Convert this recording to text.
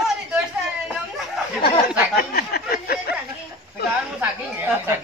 Saging. Tagaan mo saging eh.